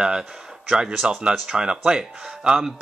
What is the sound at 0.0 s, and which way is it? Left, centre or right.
A man's voice, centre.